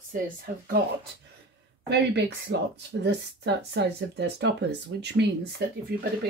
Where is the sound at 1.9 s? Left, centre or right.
Right.